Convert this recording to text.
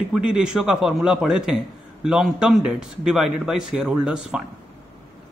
Equity ratio का formula पढ़े थे, long term debts divided by share holders fund.